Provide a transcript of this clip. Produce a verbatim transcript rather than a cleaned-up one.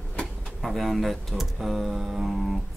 Abbiamo detto uh,